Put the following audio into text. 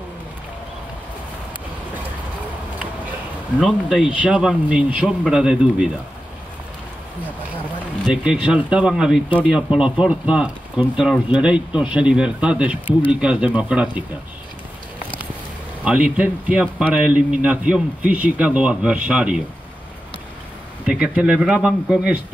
Non deixaban nin sombra de dúbida de que exaltaban a vitoria pola forza contra os dereitos e libertades públicas democráticas, a licencia para a eliminación física do adversario, de que celebraban con.